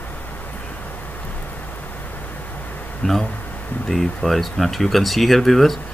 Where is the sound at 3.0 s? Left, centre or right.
Centre.